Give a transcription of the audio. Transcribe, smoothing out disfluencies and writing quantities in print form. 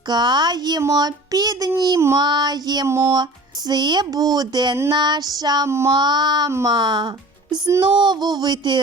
Опускаємо, піднімаємо. Це буде наша мама. Знову витираємо.